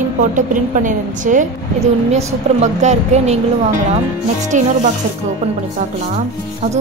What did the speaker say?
போட்டு பிரிண்ட் பண்ணிருந்துச்சு. இது உண்மையாக சூப்பர் மக்காக இருக்குது, நீங்களும் வாங்கலாம். நெக்ஸ்ட் இன்னொரு பாக்ஸ் இருக்குது, ஓப்பன் பண்ணி பார்க்கலாம். அதுவும்.